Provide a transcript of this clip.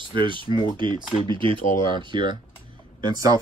There's more gates. There would be gates all around here. In South